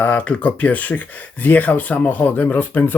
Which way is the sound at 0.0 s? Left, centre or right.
Left.